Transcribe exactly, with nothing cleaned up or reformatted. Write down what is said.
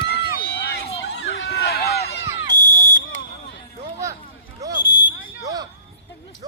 Льова! Льов! Льов!